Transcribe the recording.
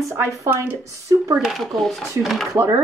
I find super difficult to declutter.